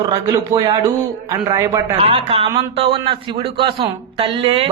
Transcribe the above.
రగిలిపోయాడు అని రాయబడ్డాడు. ఆ కామంతో ఉన్న శివుడి కోసం తల్లే.